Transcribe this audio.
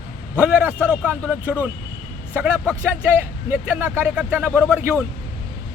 भव्य रस्ता रोको आंदोलन छेडून सगळ्या पक्षांच्या नेत्यांना, कार्यकर्त्यांना बरोबर घेऊन.